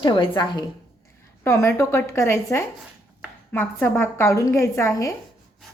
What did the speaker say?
ठेवायचा आहे. Tomato cut करायचा आहे, मागचा भाग काढून घ्यायचा आहे.